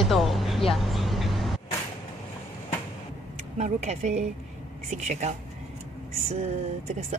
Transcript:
豆呀。Maru Cafe 新雪糕是这个是。